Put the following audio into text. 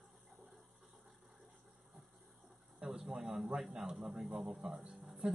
Is going on right now at Levering Volvo Cars. For